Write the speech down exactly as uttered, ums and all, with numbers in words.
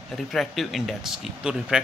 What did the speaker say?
Refractive index की। तो refractive.